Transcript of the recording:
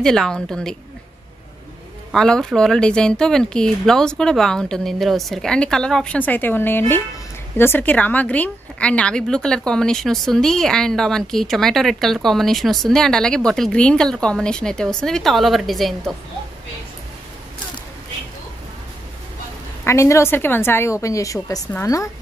ఇది ఇలా ఉంటుంది. All over floral డిజైన్తో మనకి బ్లౌజ్ కూడా బాగుంటుంది ఇందులో వచ్చేసరికి. And colour options అయితే ఉన్నాయండి. ఇది వచ్చేసరికి Rama green and navy blue colour combination వస్తుంది. అండ్ మనకి tomato red colour combination వస్తుంది. అండ్ అలాగే bottle green colour combination అయితే వస్తుంది with all over డిజైన్తో. అండ్ ఇందులో వచ్చేసరికి వన్ శారీ ఓపెన్ చేసి చూపిస్తున్నాను.